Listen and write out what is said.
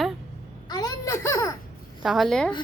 আরে না। তাহলে?